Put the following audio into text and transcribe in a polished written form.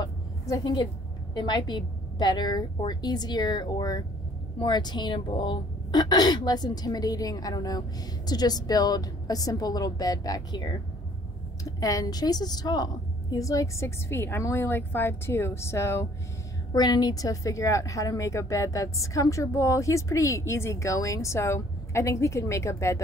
Because I think it might be better or easier or more attainable, less intimidating, I don't know, to just build a simple little bed back here. And Chase is tall. He's like 6 feet. I'm only like 5'2", so we're gonna need to figure out how to make a bed that's comfortable. He's pretty easygoing, so I think we could make a bed.